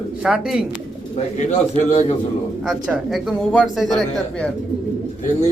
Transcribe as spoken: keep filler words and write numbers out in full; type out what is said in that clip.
শার্টিং। ভাই, এটাও সেল হয়ে গেছিল। আচ্ছা, একদম ওভার সাইজের একটা পেয়ার। যে।